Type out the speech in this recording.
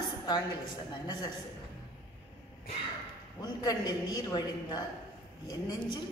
தாங்கலை sir, நான் என்ன sir செய்வேன்? உன் கண்ணில் நீர் வழிந்தால் என் நெஞ்சில்.